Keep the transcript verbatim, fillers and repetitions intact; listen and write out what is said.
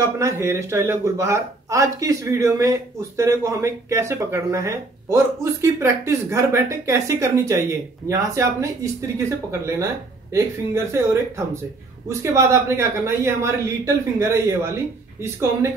अपना hair style है गुलबहार। आज की इस वीडियो में उस तरह को हमें कैसे पकड़ना है और उसकी प्रैक्टिस घर बैठे कैसे करनी चाहिए। यहाँ से आपने इस तरीके से पकड़ लेना है, एक फिंगर से और एक थंब से। उसके बाद आपने क्या करना है, ये हमारी लिटिल फिंगर है ये वाली, इसको हमने।